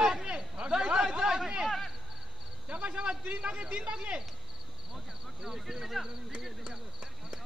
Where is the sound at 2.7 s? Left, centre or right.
Right.